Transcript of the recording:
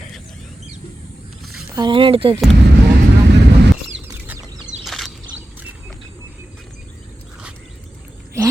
പറയാനടുത്തെത്തി.